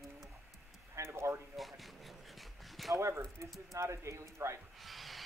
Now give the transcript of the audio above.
You kind of already know how to use it. However, this is not a daily driver.